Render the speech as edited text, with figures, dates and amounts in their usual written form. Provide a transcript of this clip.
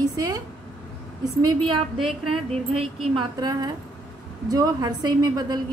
से इसमें भी आप देख रहे हैं दीर्घई की मात्रा है जो हर्षई में बदल गई।